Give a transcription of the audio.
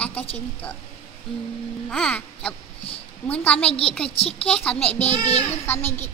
Kata cinta. Mun kamek gik kecik ya, kamek baby, mun kamek gik.